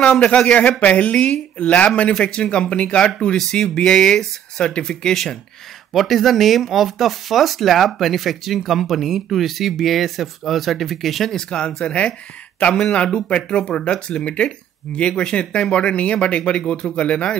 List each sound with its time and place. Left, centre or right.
0.6 s speech: left; by 11.3 s centre
11.3 s speech: centre